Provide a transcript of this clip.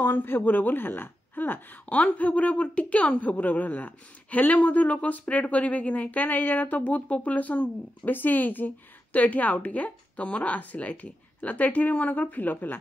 ଅନଫେଭରେବୁଲ୍ ହେଲା, ଅନଫେଭରେବୁଲ୍, ଟିକେ ଅନଫେଭରେବୁଲ୍ ହେଲା ହେଲେ ମଧ୍ୟ ଲୋକ ସ୍ପ୍ରେଡ୍ କରିବେ କି ନାହିଁ? କାହିଁକିନା ଏଇ ଜାଗା ତ ବହୁତ ପପୁଲେସନ୍ ବେଶୀ ହେଇଛି। ତ ଏଠି ଆଉ ଟିକେ ତମର ଆସିଲା ଏଠି ହେଲା। ତ ଏଠି ବି ମନେକର ଫିଲ୍ଅପ୍ ହେଲା।